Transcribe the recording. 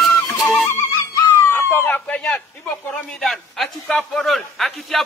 Akpoŋ akwenyan, ibokoromidan, acuka apolon, akiti.